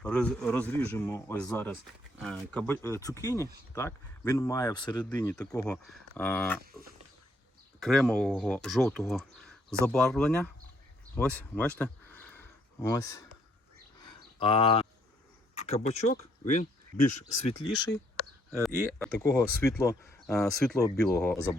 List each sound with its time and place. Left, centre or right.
0.0 s speech: centre
5.0 s speech: centre
7.8 s speech: centre
11.1 s a sound: centre
12.9 s speech: centre
14.0 s a sound: centre
15.5 s speech: left
17.3 s speech: left
18.5 s speech: centre